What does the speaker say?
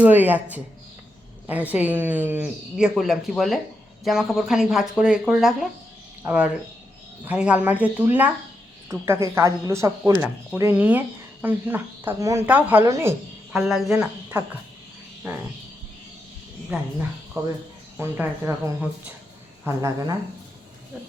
হয়ে যাচ্ছে। সেই ইয়ে করলাম, কী বলে, জামা কাপড় খানিক ভাঁজ করে এ করে রাখলাম, আবার খানিক আলমারিতে তুললাম, টুকটাক এই কাজগুলো সব করলাম, করে নিয়ে না থাক, মনটাও ভালো নেই, ভালো লাগছে না, থাক। হ্যাঁ, জানি না কবে মনটা কীরকম হচ্ছে, ভালো লাগে না।